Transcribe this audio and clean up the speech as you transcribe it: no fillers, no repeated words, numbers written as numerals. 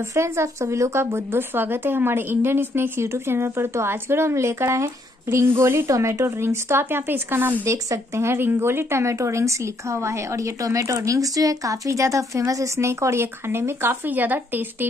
Friends, आप सभी लोग का बहुत बहुत स्वागत है हमारे Indian snacks YouTube channel पर। तो आज के हम लेकर आए हैं रिंगोली टोमेटो रिंग्स। तो आप यहाँ पे इसका नाम देख सकते हैं, रिंगोली टोमेटो रिंग्स लिखा हुआ है। और ये टोमेटो रिंग्स जो है काफी ज्यादा फेमस स्नैक और ये खाने में काफी ज्यादा टेस्टी।